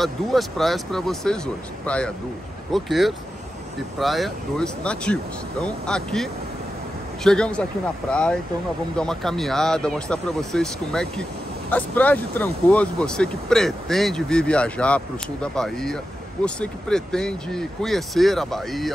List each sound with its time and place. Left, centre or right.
0.0 s speech: centre